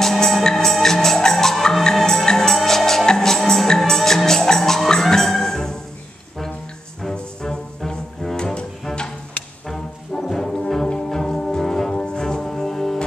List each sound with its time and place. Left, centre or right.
0.0 s music: centre
7.0 s music: centre
8.2 s cello: centre
9.7 s brass instrument: centre
11.1 s music: centre